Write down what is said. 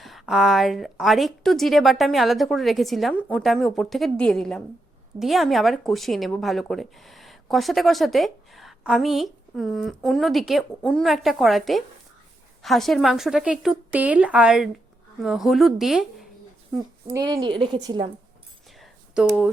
আর আরেকটু জিরে বাটা আমি আলাদা করে রেখেছিলাম, ওটা আমি ওপর থেকে দিয়ে দিলাম। দিয়ে আমি আবার কষিয়ে নেব ভালো করে। কষাতে কষাতে আমি অন্যদিকে অন্য একটা কড়াতে হাঁসের মাংসটাকে একটু তেল আর হলুদ দিয়ে নেড়ে রেখেছিলাম। তো।